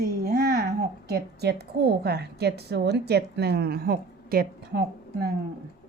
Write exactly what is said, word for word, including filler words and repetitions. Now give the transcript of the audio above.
สี่ห้าหกเจ็ดเจ็ดคู่ค่ะเจ็ดศูนย์เจ็ดหนึ่งหกเจ็ดหกหนึ่ง